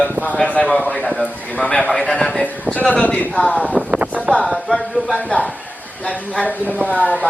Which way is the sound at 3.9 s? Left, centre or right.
Right.